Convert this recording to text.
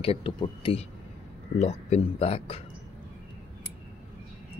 Get to put the lock pin back.